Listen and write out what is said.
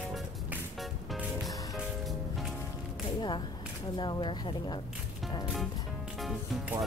But yeah, so now we're heading up and